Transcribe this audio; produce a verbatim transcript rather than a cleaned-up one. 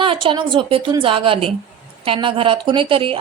अचानक झोपेतून जाग आली. त्यांना घरात कुणीतरी.